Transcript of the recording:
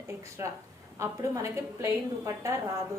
Extra. అప్పుడు మనకి plain dupatta రాదు.